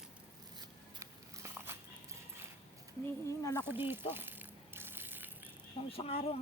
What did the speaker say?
Hinihingal ako dito. Nung isang araw.